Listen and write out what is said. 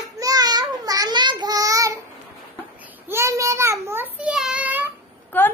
मैं आया हूँ मामा घर। ये मेरा मौसी है। कौन?